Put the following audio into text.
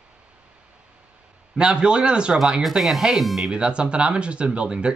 Now, if you're looking at this robot and you're thinking, hey, maybe that's something I'm interested in building, there